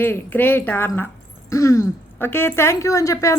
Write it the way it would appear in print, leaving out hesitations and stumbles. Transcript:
Great Arna. Okay, thank you అని చెప్పి.